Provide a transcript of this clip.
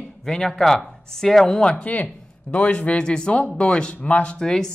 Venha cá. Se é 1 aqui, 2 vezes 1, 2, mais 3,